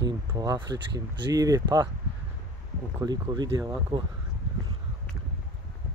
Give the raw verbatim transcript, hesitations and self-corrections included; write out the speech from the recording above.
Po afričkim žive, pa ukoliko vide ovako.